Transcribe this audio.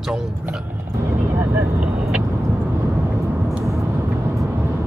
中午了。